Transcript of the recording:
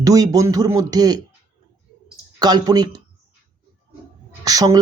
দুই বন্ধুর মধ্যে কাল্পনিক সংলাপ।